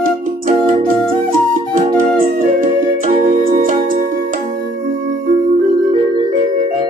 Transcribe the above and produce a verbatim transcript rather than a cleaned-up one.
(no speech)